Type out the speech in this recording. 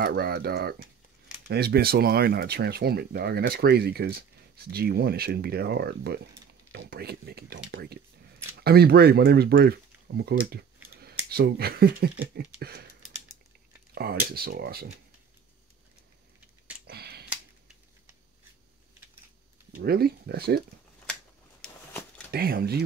Hot Rod, dog. And it's been so long, I don't know how to transform it, dog. And that's crazy because it's G1. It shouldn't be that hard. But don't break it, Mickey. Don't break it. I mean, Brave. My name is Brave. I'm a collector. So, oh, this is so awesome. Really? That's it? Damn, G.